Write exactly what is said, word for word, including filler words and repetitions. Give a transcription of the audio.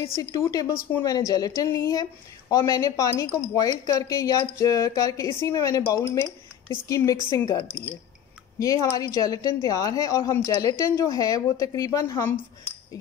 इसी to table spoon मैंने gelatin ली है और मैंने पानी को बॉईल करके या करके इसी में मैंने बाउल में इसकी मिक्सिंग कर दी है। ये हमारी जेलेटिन तैयार है। और हम जेलेटिन जो है वो तकरीबन हम।